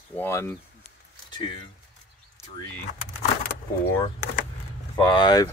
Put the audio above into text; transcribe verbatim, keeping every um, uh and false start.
One, two, three, four, five.